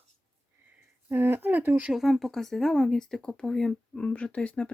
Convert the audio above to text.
Ale to już Wam pokazywałam, więc tylko powiem, że to jest naprawdę.